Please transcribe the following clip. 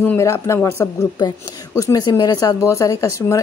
हूँ, मेरा अपना व्हाट्सअप ग्रुप है, उसमें से मेरे साथ बहुत सारे कस्टमर।